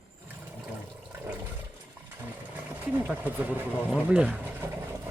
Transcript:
Кинь так под забор, пожалуйста. О, бля.